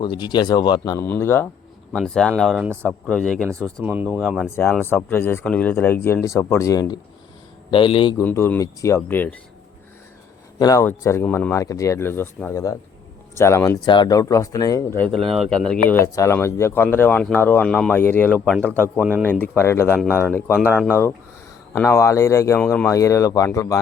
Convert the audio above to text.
కొద్ది డీటెయిల్స్ ఇవ్వబోతున్నాను. ముందుగా మన ఛానల్ ఎవరైనా సబ్స్క్రైబ్ చేయకుండా చూస్తే ముందుగా మన ఛానల్ సబ్స్క్రైబ్ చేసుకొని వీలైతే లైక్ చేయండి, సపోర్ట్ చేయండి. డైలీ గుంటూరు మిర్చి అప్డేట్స్. ఇలా వచ్చేసరికి మన మార్కెట్ యార్డ్లో చూస్తున్నారు కదా, చాలామంది చాలా డౌట్లు వస్తున్నాయి రైతులు అనే వారికి అందరికీ చాలా మంచిది. కొందరు ఏమంటున్నారు, అన్న మా ఏరియాలో పంటలు తక్కువ ఉన్నాయి ఎందుకు పెరగట్లేదు అంటున్నారండి. కొందరు అంటున్నారు, అన్న వాళ్ళ ఏరియాకి ఏమో కానీ మా ఏరియాలో పంటలు బాగా.